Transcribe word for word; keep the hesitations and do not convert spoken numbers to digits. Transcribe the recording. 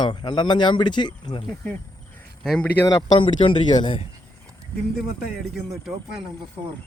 രണ്ടെണ്ണം ഞാൻ പിടിച്ച്, ഞാൻ പിടിക്കുന്നതിനപ്പുറം പിടിച്ചോണ്ടിരിക്കുകയല്ലേ. ദിംദിമത്തായി അടിക്കുന്നു. Top number four.